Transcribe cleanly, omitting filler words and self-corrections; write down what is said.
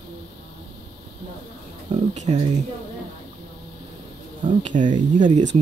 Okay. Okay, you got to get some.